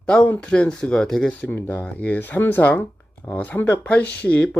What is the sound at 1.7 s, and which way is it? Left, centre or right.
Speech, left.